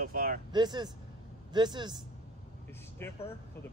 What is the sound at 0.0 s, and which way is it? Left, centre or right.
Vehicle, right.